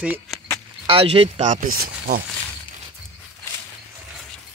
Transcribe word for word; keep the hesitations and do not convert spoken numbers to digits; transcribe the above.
Ajeitar, pessoal, ó.